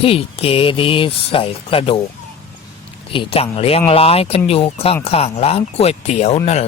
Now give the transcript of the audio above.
ที่เจดีย์ใส่กระดูก ที่ตั้งเรียงรายกันอยู่ข้างๆร้านก๋วยเตี๋ยวนั่น